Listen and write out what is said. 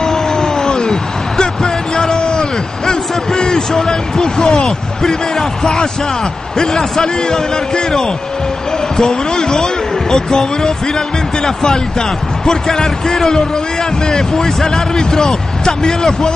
De Peñarol, el cepillo la empujó. Primera falla en la salida del arquero. ¿Cobró el gol o cobró finalmente la falta? Porque al arquero lo rodean después al árbitro, también los jugadores.